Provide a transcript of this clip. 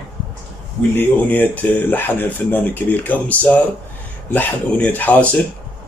واللي أغنية لحنها الفنان الكبير كاظم الساهر، لحن أغنية حاسب.